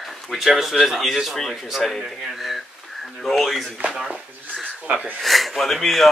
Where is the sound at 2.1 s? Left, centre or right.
Centre.